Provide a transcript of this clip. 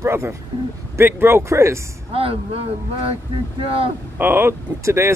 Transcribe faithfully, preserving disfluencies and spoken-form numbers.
Brother, Big Bro Chris. Oh, today is.